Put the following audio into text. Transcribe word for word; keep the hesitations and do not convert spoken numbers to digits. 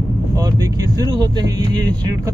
और देखिए शुरू होते ही ये इंस्टीट्यूट।